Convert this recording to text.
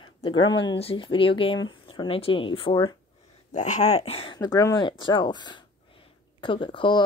The Gremlins video game from 1984. The hat, the Gremlin itself, Coca-Cola.